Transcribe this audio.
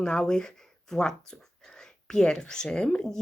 Doskonałych władców. Pierwszym